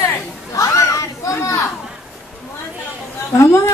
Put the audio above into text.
Vamos.